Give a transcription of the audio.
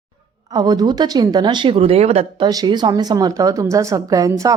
अवधूत चिंतन श्री गुरुदेव दत्त, श्री स्वामी समर्थ. तुमचा सगळ्यांचा.